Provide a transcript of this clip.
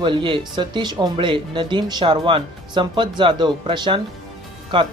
वलये, सतीश ओंबळे, नदीम शारवान, संपत जाधव, प्रशांत.